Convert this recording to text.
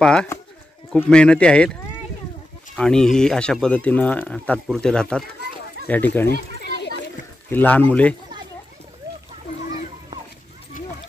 पहा, खूप मेहनती आहेत आणि ही अशा पद्धतीनं तात्पुरते राहतात या ठिकाणी. ही लहान मुले.